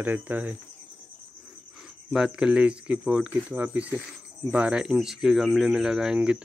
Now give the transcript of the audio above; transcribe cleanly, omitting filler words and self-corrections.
रहता है। बात कर ले इसकी पॉट की, तो आप इसे 12 इंच के गमले में लगाएंगे।